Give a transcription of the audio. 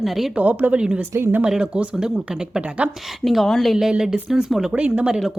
நிறைய top level யூனிவர்சிட்டியில் இந்த மாதிரியான கோர்ஸ் வந்து உங்களுக்கு கண்டக்ட் பண்ணுறாங்க. நீங்கள் ஆன்லைனில் இல்லை டிஸ்டன்ஸ் மோடில் கூட இந்த மாதிரியான.